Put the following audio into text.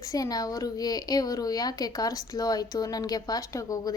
ಸಕ್ಸೇನಾ ವರುಗೆ, ಏ ವರು, ಯಾಕೆ car slow ಆಯಿತು? ನನಗೆ ಫಾಸ್ಟಾಗಿ ಹೋಗೋದಕ್ಕೆ.